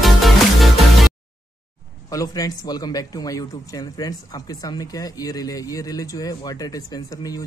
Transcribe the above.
Hello friends, welcome back to my YouTube channel. Friends, आपके सामने क्या है, ये रिले जो है वाटर डिस्पेंसर में यूज।